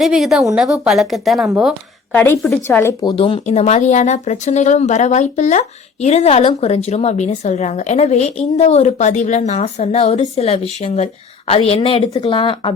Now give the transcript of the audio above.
சரிவிகித உணவு பழக்கத்தை நம்ம கடைபிடிச்சாலே போதும், இந்த மாதிரியான பிரச்சனைகளும் வர வாய்ப்பில்லை, இருந்தாலும் குறைஞ்சிரும் அப்படின்னு சொல்கிறாங்க. எனவே இந்த ஒரு பதிவில் நான் சொன்ன ஒரு சில விஷயங்கள், அது என்ன எடுத்துக்கலாம்.